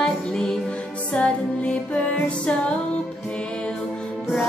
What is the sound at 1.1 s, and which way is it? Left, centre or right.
Music, left.